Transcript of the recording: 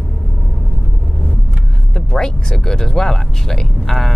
The brakes are good as well, actually.